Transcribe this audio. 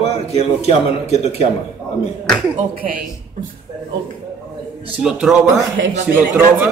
Che lo chiamano, che lo chiama a me. Ok. Si lo trova, si lo Ok, va bene, trova. Grazie.